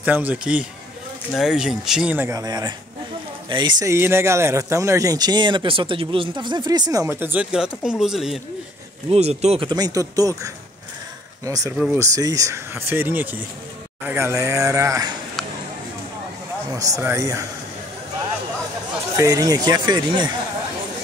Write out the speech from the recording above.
Estamos aqui na Argentina, galera. É isso aí, né, galera? Estamos na Argentina, a pessoa tá de blusa, não tá fazendo frio assim não, mas tá 18 graus, tá com blusa ali. Blusa, touca, também tô touca. Mostrar pra vocês a feirinha aqui. A galera, vou mostrar aí, ó. Feirinha aqui é a feirinha.